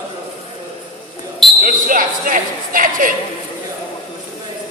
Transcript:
Good shot. Snatch it. Snatch it.